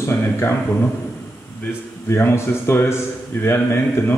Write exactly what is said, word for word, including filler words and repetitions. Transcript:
En el campo, ¿no? Digamos, esto es idealmente, ¿no?